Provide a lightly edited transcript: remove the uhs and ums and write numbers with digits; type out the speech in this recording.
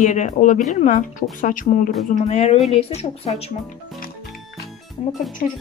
Yere olabilir mi? Çok saçma olur o zaman. Eğer öyleyse çok saçma. Ama tabii çocuk.